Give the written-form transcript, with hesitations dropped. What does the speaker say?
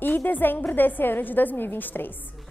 E dezembro desse ano de 2023.